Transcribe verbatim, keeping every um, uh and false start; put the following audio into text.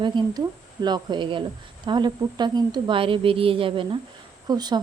কিন্তু লক হয়ে গেল। তাহলে পুরটা কিন্তু বাইরে বেরিয়ে যাবে না, খুব সহজ।